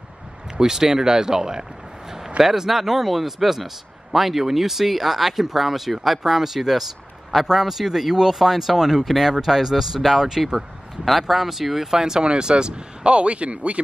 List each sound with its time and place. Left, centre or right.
0.6 s speech: centre
12.0 s speech: right